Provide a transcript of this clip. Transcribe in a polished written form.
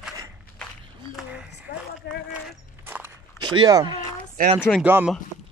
So yeah, and I'm chewing gum.